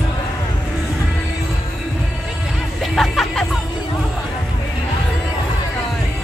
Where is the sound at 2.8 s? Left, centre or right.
Centre.